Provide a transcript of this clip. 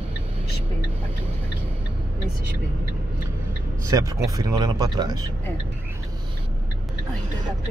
No espelho, aqui, nesse espelho. Sempre conferindo, olhando para trás. É. Ainda dá pra